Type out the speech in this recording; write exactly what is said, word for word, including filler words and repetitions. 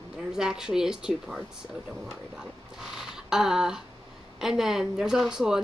There's actually is two parts, so don't worry about it. Uh, and then there's also